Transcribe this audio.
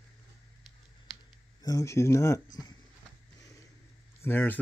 No, she's not. And there's